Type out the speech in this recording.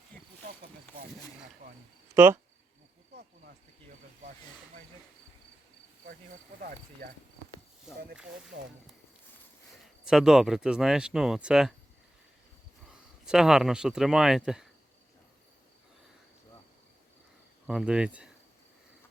Такий куток обезбашений на коні. Хто? Ну, куток у нас такий обезбашений, то майже в кожній господарці є. Та не по одному. Це добре, ти знаєш, ну це гарно, що тримаєте. О, дивіться.